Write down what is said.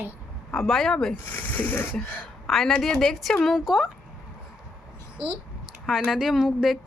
By হবে, ঠিক আছে। আয়না দিয়ে দেখছে মুখ ও? আয়না দিয়ে মুখ দেখ।